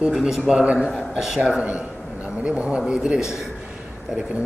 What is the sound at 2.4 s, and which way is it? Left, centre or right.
Speech, right.